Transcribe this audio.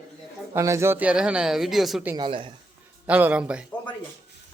અને જો અત્યારે છે ને વિડીયો શૂટિંગ હાલે છે. હાલો રામભાઈ.